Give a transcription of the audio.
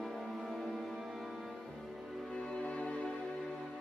(no speech)